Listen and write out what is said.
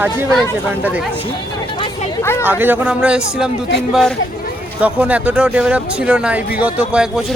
সাজিয়ে বেড়েছে এখানটা দেখছি। আগে যখন আমরা এসেছিলাম দু তিনবার, তখন এতটাও ডেভেলপ ছিল না। এই বিগত কয়েক বছর।